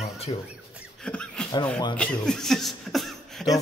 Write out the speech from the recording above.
Want to. I don't want to.